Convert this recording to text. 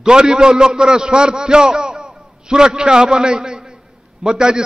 ଗରିବ ଲୋକର ସ୍ୱାର୍ଥ ସୁରକ୍ଷା ହେବ ନାହିଁ। ମତେ ଆଜି।